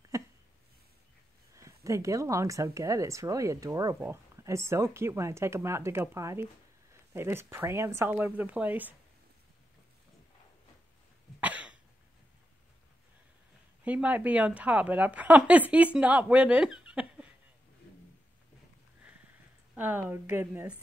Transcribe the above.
They get along so good. It's really adorable. It's so cute when I take them out to go potty. They just prance all over the place. He might be on top, but I promise he's not winning. Oh, goodness.